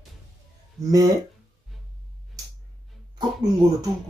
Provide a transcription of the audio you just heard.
Mais goɗɗum ngono tun.